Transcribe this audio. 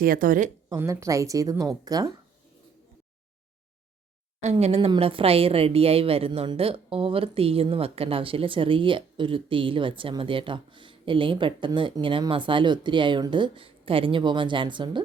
ചെയ്യാത്തവർ ഒന്ന് ട്രൈ ചെയ്ത് നോക്കുക. അങ്ങനെ നമ്മുടെ ഫ്രൈ റെഡിയായി വരുന്നുണ്ട്. ഓവർ തീയൊന്നും വെക്കേണ്ട ആവശ്യമില്ല, ചെറിയ ഒരു തീയിൽ വെച്ചാൽ മതി കേട്ടോ. ഇല്ലെങ്കിൽ പെട്ടെന്ന് ഇങ്ങനെ മസാല ഒത്തിരി ആയതുകൊണ്ട് കരിഞ്ഞു പോകാൻ ചാൻസ് ഉണ്ട്.